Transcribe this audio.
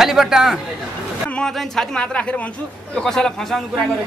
खालीपट्टा म चाहिँ छातीमा हात राखेर भन्छु, यो कसैलाई फसाउनु कुरा गरेको।